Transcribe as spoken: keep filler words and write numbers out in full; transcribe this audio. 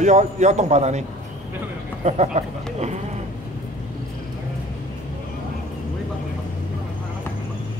又要又要动板了你？没有没有没有。